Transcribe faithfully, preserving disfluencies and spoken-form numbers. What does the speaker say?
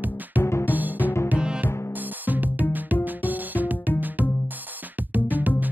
(no speech)